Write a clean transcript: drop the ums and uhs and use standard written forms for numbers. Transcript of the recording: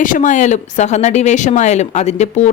വേഷമായാലും സഹനടി വേഷമായാലും അതിന്റെ.